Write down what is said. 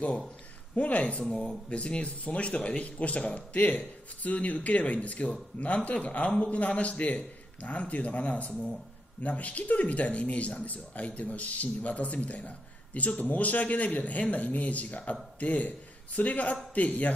ど、本来別にその人がね、引っ越したからって普通に受ければいいんですけど、なんとなく暗黙の話で、なんていうのかな、なんか引き取るみたいなイメージなんですよ。相手の心に渡すみたいな。で、ちょっと申し訳ないみたいな変なイメージがあって、それがあって嫌。